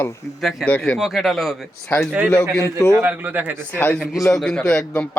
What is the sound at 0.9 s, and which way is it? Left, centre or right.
Speech, centre.